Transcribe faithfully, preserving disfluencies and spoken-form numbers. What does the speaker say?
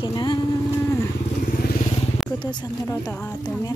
Cái nó cứ tôi sang cho tao tụi mẹ.